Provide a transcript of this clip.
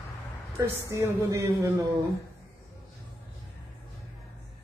Christine, good evening. Oh.